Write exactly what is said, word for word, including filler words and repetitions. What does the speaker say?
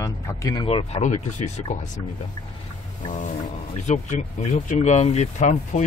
바뀌는 걸 바로 느낄 수 있을 것 같습니다. 어, 유속증, 유속증강기 탄.